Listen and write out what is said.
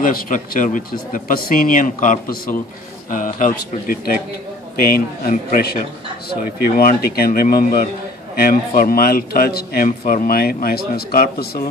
Another structure, which is the Pacinian corpuscle, helps to detect pain and pressure. So if you want, you can remember M for mild touch, M for Meissner's corpuscle,